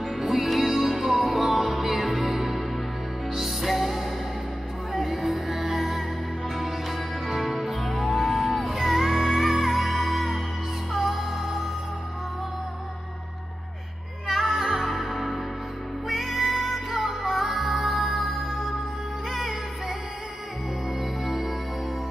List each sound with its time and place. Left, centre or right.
0.0 s music: centre
14.2 s music: centre
21.2 s music: centre